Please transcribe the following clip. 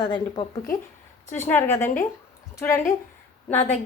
పప్పుకి. చూసినారు కదండి, చూడండి నా దగ్గర.